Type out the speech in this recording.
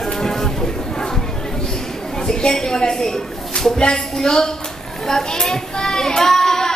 Sekian, terima kasih. Kumpulan 10. Hebat.